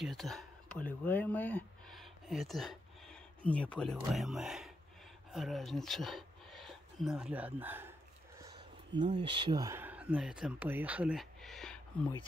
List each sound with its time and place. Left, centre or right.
0.0 s speech: centre